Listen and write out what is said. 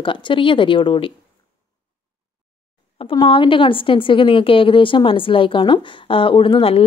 ചെറിയ തരിയോടുകൂടി. അപ്പോൾ മാവിന്റെ കൺസിസ്റ്റൻസിയൊക്കെ നിങ്ങൾക്ക് ഏകദേശം മനസ്സിലായി കാണും. ഉഴുന്ന് നല്ല